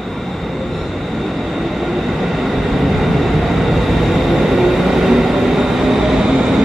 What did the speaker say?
(no speech)